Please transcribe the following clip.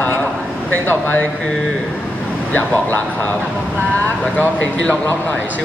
เพลงต่อไปคือ อยากบอกรักครับ อยากบอกรัก แล้วก็เพลงที่ล็อกๆหน่อยชื่อ